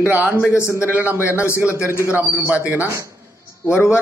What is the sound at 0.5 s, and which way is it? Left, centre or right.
A man's voice, left.